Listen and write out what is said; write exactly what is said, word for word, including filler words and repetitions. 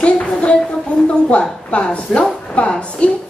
Esquerda, dreta, punta, un quart. Pas, lock, pas i.